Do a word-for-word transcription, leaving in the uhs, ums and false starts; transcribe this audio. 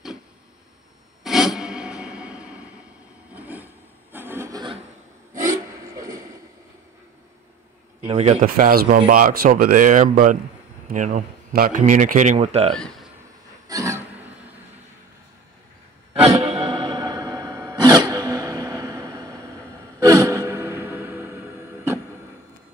And then we got the Phasma box over there, but, you know, not communicating with that.